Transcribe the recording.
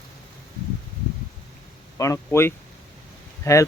પણ કોઈ હેલ્પ.